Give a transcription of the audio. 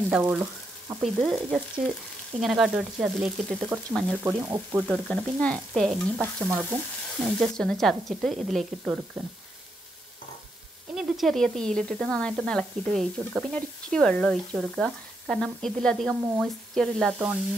ഉണ്ടാവുള്ളൂ. അപ്പോൾ ഇത് ജസ്റ്റ് ഇങ്ങനെ കടുപൊട്ടിച്ച് അതിലേക്ക് ഇട്ടിട്ട് കുറച്ച് മഞ്ഞൾപ്പൊടിയും ഉപ്പും ഇട്ട് കൊടുക്കുകയാണ്. പിന്നെ തേങ്ങയും പച്ചമുളകും ജസ്റ്റ് ഒന്ന് ചതച്ചിട്ട് ഇതിലേക്ക് ഇട്ട് കൊടുക്കുകയാണ്. ഇനി ഇത് ചെറിയ തീയിലിട്ടിട്ട് നന്നായിട്ടൊന്ന് ഇളക്കിയിട്ട് വേവിച്ച് കൊടുക്കുക. പിന്നെ ഒരു ഇച്ചിരി വെള്ളം ഒഴിച്ച് കൊടുക്കുക. കാരണം ഇതിലധികം മോയ്സ്ചർ ഇല്ലാത്തതുകൊണ്ട്.